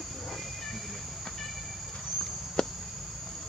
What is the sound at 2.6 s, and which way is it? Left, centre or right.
Cricket, left.